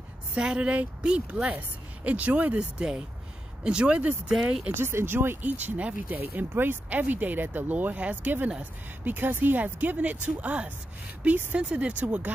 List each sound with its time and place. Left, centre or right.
0.4 s speech: right
2.8 s speech: centre
4.7 s speech: right
5.4 s speech: right
6.5 s speech: right